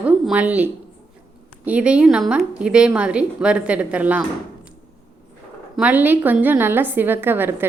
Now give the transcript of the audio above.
மல்லி, இதையும் நம்ம இதே மாதிரி வறுத்தெடுத்துடலாம். மல்லி கொஞ்சம் நல்லா சிவக்க வறுத்து.